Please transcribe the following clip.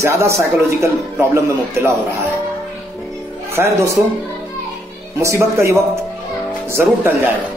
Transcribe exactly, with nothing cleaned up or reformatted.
ज़्यादा psychological problem में मुब्तला हो रहा है। खैर दोस्तों, मुसीबत का ये वक्त ज़रूर टल जाएगा।